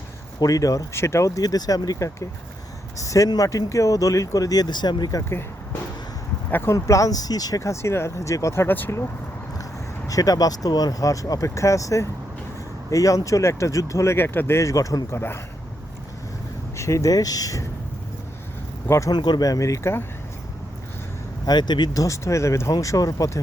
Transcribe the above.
Corridor, সেটাও দিয়ে দিয়েছে আমেরিকাকে। সেন্ট মার্টিনকেও দলিল করে দিয়ে দিয়েছে আমেরিকাকে। এখন প্ল্যান সি শেখ হাসিনার যে কথাটা ছিল সেটা বাস্তবায়ন হওয়ার অপেক্ষায় আছে। এই অঞ্চলে একটা যুদ্ধ লেগে একটা দেশ গঠন করা, সেই দেশ গঠন করবে আমেরিকা, আর এতে বিধ্বস্ত হয়ে যাবে, ধ্বংস হওয়ার পথে।